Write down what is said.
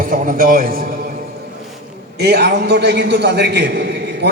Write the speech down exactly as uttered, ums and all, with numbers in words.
ব্যবস্থাপনা দেওয়া হয়েছে। এই আনন্দটাই কিন্তু তাদেরকে।